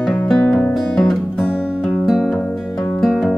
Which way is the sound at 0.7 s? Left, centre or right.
Centre.